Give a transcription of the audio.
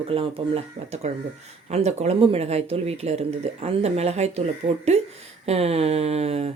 வைப்போம்ல வத்த குழம்பு, அந்த குழம்பு மிளகாய்த்தூள் வீட்டில் இருந்தது. அந்த மிளகாய்த்தூளை போட்டு.